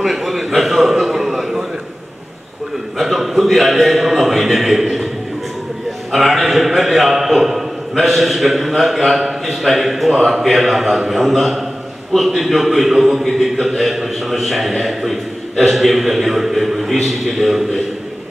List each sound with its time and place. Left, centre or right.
0.0 s a sound: centre
3.0 s a man's voice: centre
6.1 s a man's voice: centre